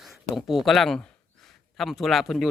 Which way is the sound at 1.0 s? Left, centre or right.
Centre.